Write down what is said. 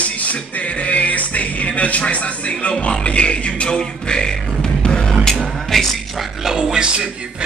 She shook that ass, stay in a trance. I say, little mama, yeah, you know you bad. Hey, she dropped low and shook it.